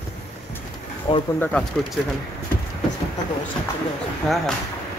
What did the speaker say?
অর্পণদা কাজ করছে এখানে। হ্যাঁ হ্যাঁ।